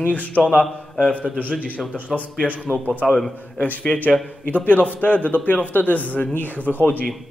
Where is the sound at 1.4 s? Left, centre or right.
Right.